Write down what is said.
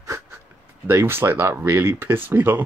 Names like that really piss me off.